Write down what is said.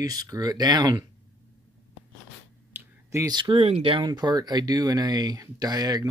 You screw it down. The screwing down part I do in a diagonal.